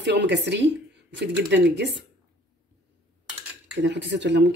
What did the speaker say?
فيه اوميجا 3 مفيد جدا للجسم. كده نحط زيت والليمون.